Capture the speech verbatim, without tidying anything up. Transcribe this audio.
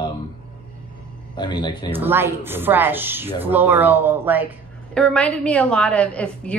Um, I mean, I can't even remember Light, what did they say? fresh, Yeah, what did they? floral, like. It reminded me a lot of if you